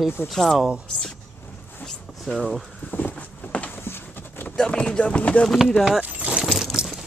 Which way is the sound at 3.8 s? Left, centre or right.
Left.